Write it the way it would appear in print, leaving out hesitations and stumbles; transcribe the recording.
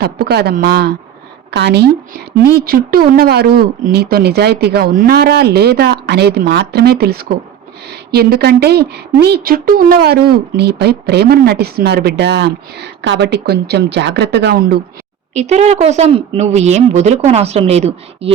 తప్పు కాదమ్మా. కానీ నీ చుట్టూ ఉన్నవారు నీతో నిజాయితీగా ఉన్నారా లేదా అనేది మాత్రమే తెలుసుకో. ఎందుకంటే నీ చుట్టూ ఉన్నవారు నీపై ప్రేమను నటిస్తున్నారు బిడ్డా. కాబట్టి కొంచెం జాగ్రత్తగా ఉండు. ఇతరుల కోసం నువ్వు ఏం వదులుకోనవసరం లేదు.